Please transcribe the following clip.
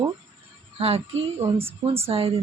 ಹಾಕಿ ಒಂದು ಸ್ಪೂನ್ ಸಹಾಯದಿಂದ.